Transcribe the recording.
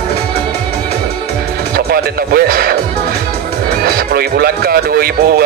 So far the North West 10,000 langkah, 2,000.